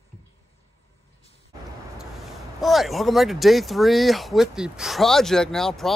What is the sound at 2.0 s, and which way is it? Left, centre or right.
Speech, centre.